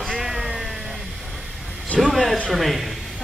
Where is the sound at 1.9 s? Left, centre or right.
Left.